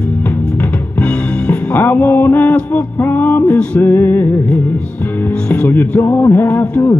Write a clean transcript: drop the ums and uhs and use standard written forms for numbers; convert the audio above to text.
I won't ask for promises, so you don't have to.